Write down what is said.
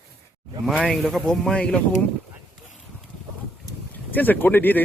มาอีกแล้วครับผมมาอีกแล้วครับผม เส้นสกุลได้ดีแต่